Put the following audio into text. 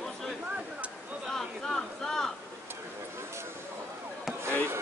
Ej.